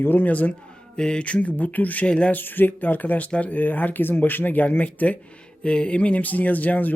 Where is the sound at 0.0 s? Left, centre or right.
Left.